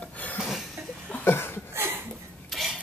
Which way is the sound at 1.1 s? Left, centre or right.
Left.